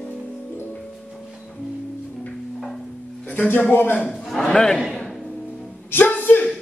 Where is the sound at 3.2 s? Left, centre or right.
Left.